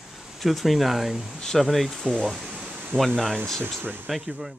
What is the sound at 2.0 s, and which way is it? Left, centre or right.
Speech, centre.